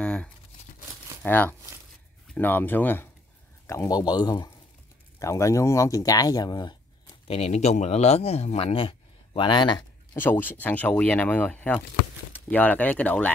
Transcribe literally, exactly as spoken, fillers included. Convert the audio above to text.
À, thấy không? Nồm xuống nè, cộng bự bự không, cộng cả nhúng ngón chân cái cho mọi người. Cây này nói chung là nó lớn á, mạnh ha. Và nó nè, nó xù sàn xù vậy nè mọi người, thấy không? Do là cái cái độ lạc.